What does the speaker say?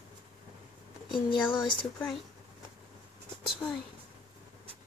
And yellow is too bright. That's why.